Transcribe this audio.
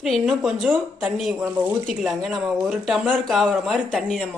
அப்புறம் இன்னும் கொஞ்சம் தண்ணி நம்ம ஊற்றிக்கலாங்க. நம்ம ஒரு டம்ளருக்கு ஆகிற மாதிரி தண்ணி நம்ம.